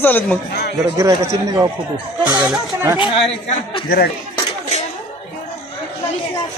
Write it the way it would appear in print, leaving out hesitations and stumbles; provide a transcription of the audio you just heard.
चालेल मग. जरा गिरायकाची निघावा फोटो गिरायक.